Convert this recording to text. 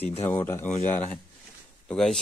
सीधा हो जा रहा है। तो गाइस।